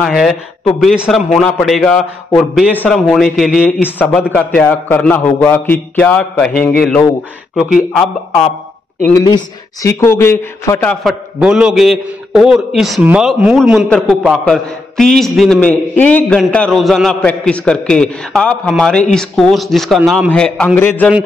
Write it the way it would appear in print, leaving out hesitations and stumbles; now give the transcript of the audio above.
है तो बेशरम होना पड़ेगा और बेशरम होने के लिए इस शब्द का त्याग करना होगा कि क्या कहेंगे लोग, क्योंकि अब आप इंग्लिश सीखोगे, फटाफट बोलोगे और इस मूल मंत्र को पाकर 30 दिन में 1 घंटा रोजाना प्रैक्टिस करके आप हमारे इस कोर्स जिसका नाम है अंग्रेजन।